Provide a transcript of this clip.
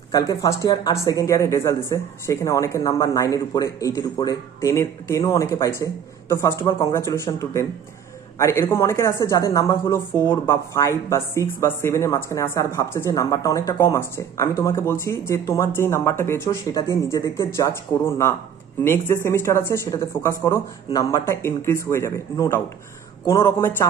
কালকে first year আর second ইয়ারের result দিছে, সেখানে অনেকের নাম্বার 9-এর উপরে, 8-এর উপরে, 10-ও অনেকে পাইছে। তো first of all congratulation to them. আর এরকম অনেকের আছে যাদের নাম্বার হলো 4 বা 5 বা 6 বা 7-এর মাঝখানে আছে আর ভাবছে যে নাম্বারটা অনেকটা কম আসছে। আমি তোমাকে বলছি যে তোমার যে নাম্বারটা পেয়েছো সেটা দিয়ে নিজেদেরকে জাজ করো না। নেক্সট যে সেমিস্টার আছে সেটাতে ফোকাস করো, নাম্বারটা ইনক্রিজ হয়ে যাবে, নো ডাউট। কোনো রকমের চাপ।